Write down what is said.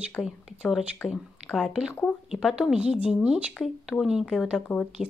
Пятерочкой капельку и потом единичкой тоненькой вот такой вот кисточкой.